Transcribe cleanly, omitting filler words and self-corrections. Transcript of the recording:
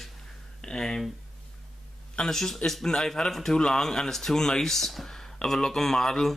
And it's just, I've had it for too long and it's too nice of a looking model.